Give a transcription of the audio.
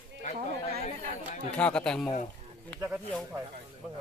ขอ6ไลค์นะคะ กินข้าวกับแตงโม มีจักรที่ของไข่